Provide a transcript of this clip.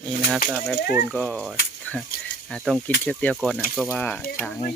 นี่นะครับสำหรับแม่พูนก็ ต้องกินเชือกเดียวก่อนนะเพราะว่าช้าง